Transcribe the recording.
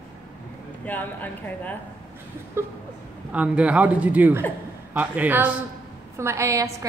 Yeah, I'm Carrie Beth. And how did you do at AS? For my AAS